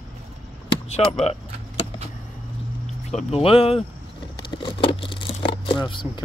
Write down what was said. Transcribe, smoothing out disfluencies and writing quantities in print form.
Shop vac. Flip the lid. We have some.